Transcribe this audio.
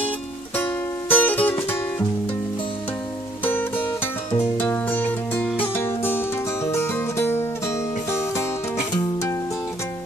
(no speech)